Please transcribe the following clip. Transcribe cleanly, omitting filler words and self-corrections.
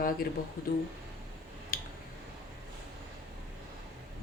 ಆಗಿರಬಹುದು.